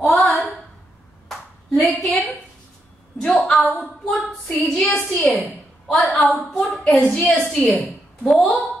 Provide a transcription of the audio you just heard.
और लेकिन जो आउटपुट CGST है और आउटपुट SGST है वो